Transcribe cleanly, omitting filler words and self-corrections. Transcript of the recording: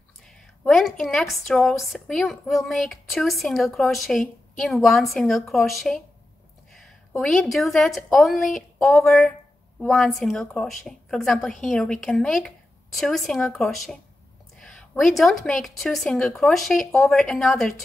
When in next rows we will make 2 single crochet in 1 single crochet, we do that only over 1 single crochet. For example, here we can make 2 single crochet. We don't make 2 single crochet over another 2.